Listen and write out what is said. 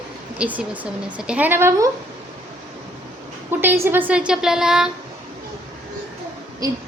AC बसवण्यासाठी आहे ना बाबू? कुठे AC बसवायची आपल्याला?